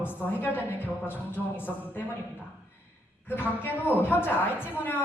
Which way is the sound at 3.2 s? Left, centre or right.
Left.